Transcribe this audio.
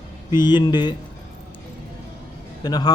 P ഉണ്ട്, പിന്നെ.